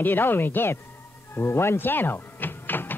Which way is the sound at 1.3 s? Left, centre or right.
Left.